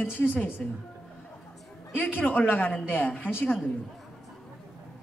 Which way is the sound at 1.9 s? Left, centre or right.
Left.